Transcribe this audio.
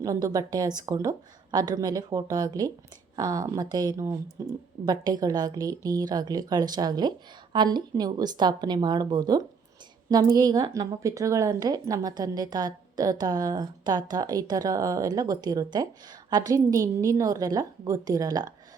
ಒಂದು ಬಟ್ಟೆ ಹಾಸ್ಕೊಂಡು ಅದ್ರ ಮೇಲೆ ಫೋಟೋ ಆಗಲಿ, ಮತ್ತು ಏನು ಬಟ್ಟೆಗಳಾಗಲಿ, ನೀರಾಗಲಿ, ಕಳಶ ಆಗಲಿ ಅಲ್ಲಿ ನೀವು ಸ್ಥಾಪನೆ ಮಾಡ್ಬೋದು. ನಮಗೆ ಈಗ ನಮ್ಮ ಪಿತೃಗಳಂದರೆ ನಮ್ಮ ತಂದೆ, ತಾತ ಈ ಥರ ಎಲ್ಲ ಗೊತ್ತಿರುತ್ತೆ. ಅದರಿಂದ ಹಿಂದಿನವರೆಲ್ಲ ಗೊತ್ತಿರಲ್ಲ.